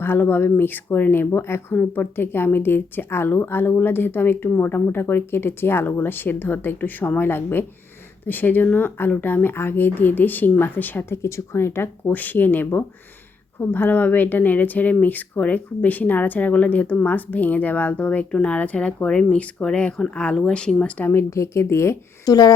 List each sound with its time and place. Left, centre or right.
0.0 s speech: left
1.3 s a woman's voice: left
1.7 s speech: left
11.2 s speech: left; by 20.9 s centre
21.0 s speech: left
21.2 s a woman's voice: left
22.3 s speech: left